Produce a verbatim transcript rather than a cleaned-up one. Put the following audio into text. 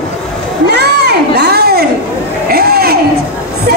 Nine, Nine, eight,